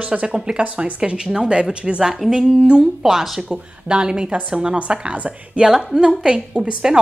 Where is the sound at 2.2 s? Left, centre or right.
Centre.